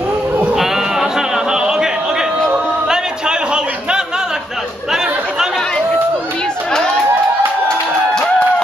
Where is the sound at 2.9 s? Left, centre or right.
Centre.